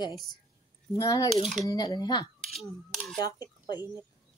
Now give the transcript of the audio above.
Guys. Nga na yung kanina gani ha. Jacket ko pa init.